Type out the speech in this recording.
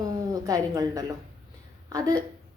കാര്യങ്ങളുണ്ടല്ലോ, അത്.